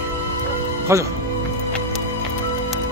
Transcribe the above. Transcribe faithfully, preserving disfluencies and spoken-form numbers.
가자.